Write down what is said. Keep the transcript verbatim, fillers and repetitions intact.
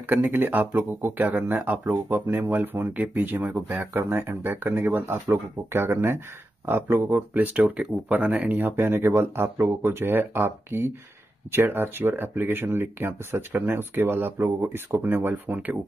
करने के लिए आप लोगों को क्या करना है, आप लोगों को अपने मोबाइल फ़ोन के B G M I को बैक करना है। एंड बैक करने के बाद आप लोगों को क्या करना है, आप लोगों को प्ले स्टोर के ऊपर आना है। एंड यहाँ पे आने के बाद आप लोगों को जो है आपकी Z archiver application लिख के यहाँ पे सर्च करना है। उसके बाद आप लोगों को इसको अपने मोबाइल फ़ोन के ऊपर।